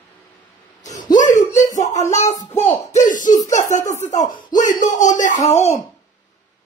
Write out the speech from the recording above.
When you live for her last born, this useless little sister, we know only her own.